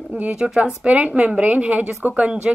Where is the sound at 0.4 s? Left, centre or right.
Centre.